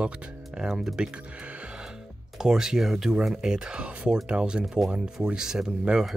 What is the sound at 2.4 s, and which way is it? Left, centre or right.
Speech, centre.